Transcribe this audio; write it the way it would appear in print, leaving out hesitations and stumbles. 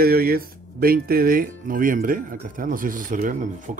De hoy es 20 de noviembre, acá está, no sé si se ve, no enfoca.